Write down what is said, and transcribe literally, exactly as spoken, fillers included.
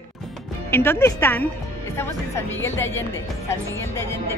¿En dónde están? Estamos en San Miguel de Allende, San Miguel de Allende.